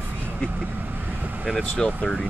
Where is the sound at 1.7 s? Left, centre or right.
Left.